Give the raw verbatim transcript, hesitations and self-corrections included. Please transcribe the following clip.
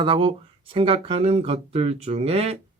생각하는 것들 중에.